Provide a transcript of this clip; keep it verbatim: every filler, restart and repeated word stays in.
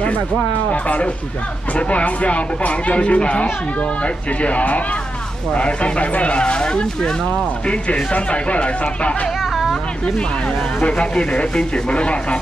三百块哦。三百了，无半行价，无半行价，收来。来，姐姐好。来，三百块来。冰卷哦。冰卷三百块来，三百。紧买啊！无较紧的，冰卷无得话三。